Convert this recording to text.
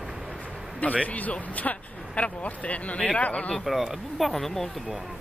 Vabbè. Deciso, cioè era forte, non Mi era. ricordo, però è buono, molto buono.